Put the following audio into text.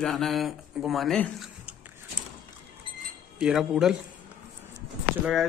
जाना है घुमाने। ये रहा पूडल। चलो यार।